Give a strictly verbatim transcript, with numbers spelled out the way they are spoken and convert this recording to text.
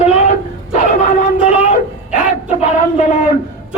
আন্দোলন, চলমান আন্দোলন, এক দফার আন্দোলন।